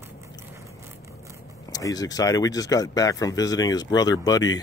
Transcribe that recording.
He's excited. We just got back from visiting his brother Buddy.